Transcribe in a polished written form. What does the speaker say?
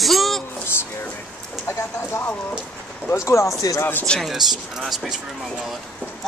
Scare me. I got that dollar. Let's go downstairs. Ralph, take this. I don't have space for it in my wallet.